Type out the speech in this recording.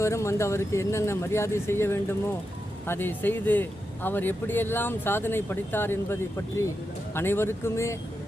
அனைவரும் வந்து அவருக்கு என்னென்ன மரியாதை செய்ய வேண்டுமோ அதை செய்து அவர் எப்படியெல்லாம் சாதனை படைத்தார் என்பதை பற்றி அனைவருக்குமே.